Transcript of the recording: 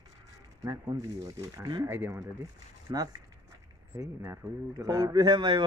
না, কোন জিলিব আইডিয়া মতে দি? নাথ। সেই নাথো। সৰুটোহে মাৰিব।